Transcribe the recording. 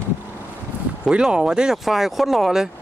หุยหล่อว่ะได้จากไฟล์โคตรหล่อเลย